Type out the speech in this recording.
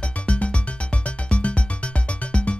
(no speech)